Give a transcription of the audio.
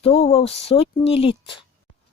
Використовував сотні літ.